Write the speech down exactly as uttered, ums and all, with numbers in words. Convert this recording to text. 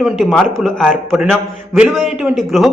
మార్పులు ఏర్పడిన విలువైనటువంటి గృహ.